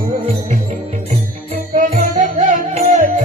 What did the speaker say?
तुका म्हणत.